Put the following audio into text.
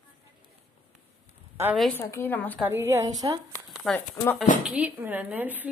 ¿Veis aquí la mascarilla esa? Vale, aquí, mira, Netflix.